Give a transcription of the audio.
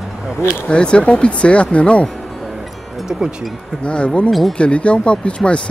É o Hulk? É, esse é o palpite certo, né não? É, eu tô contigo. Não, eu vou no Hulk ali, que é um palpite mais